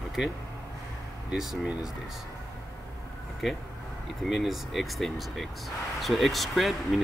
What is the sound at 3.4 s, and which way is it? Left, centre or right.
Speech, centre.